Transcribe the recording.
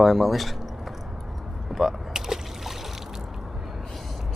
Давай, малыш. Опа.